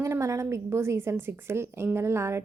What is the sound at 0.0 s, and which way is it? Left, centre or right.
A woman's voice, right.